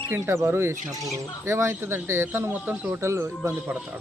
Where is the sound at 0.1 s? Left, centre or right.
Right.